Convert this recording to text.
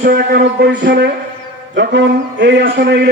1991 সালে যখন এই আসনে।